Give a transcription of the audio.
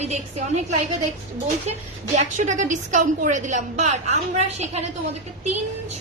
দেখছি অনেক লাইভে বলছে যে 100 টাকা ডিসকাউন্ট করে দিলাম, বাট আমরা সেখানে তোমাদেরকে 300।